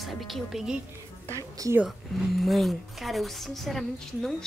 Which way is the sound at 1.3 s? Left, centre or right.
Right.